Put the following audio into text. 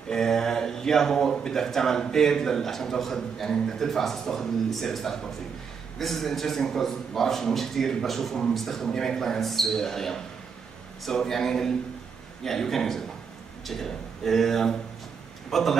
الياهو بدك تعمل paid عشان تاخذ، يعني بدك تدفع على أساس تاخذ ال service تاعت POP 3. This is interesting because بعرفش انه مش كثير بشوفهم بيستخدموا email clients هالايام. So يعني yeah, you can use it. Check it out. بطل.